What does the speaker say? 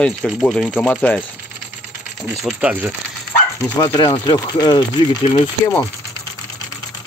Смотрите, как бодренько мотается. Здесь вот так же. Несмотря на трехдвигательную схему.